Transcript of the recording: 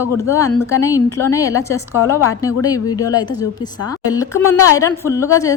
కూడదు. అందుకనే ఇంట్లోనే ఎలా చేసుకోవాలో వాటిని కూడా ఈ వీడియోలో అయితే చూపిస్తా. పెళ్ళికి ముందు ఐరన్ ఫుల్గా.